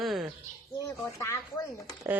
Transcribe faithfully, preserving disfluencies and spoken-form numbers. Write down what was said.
อ กินก็ตาคน เอ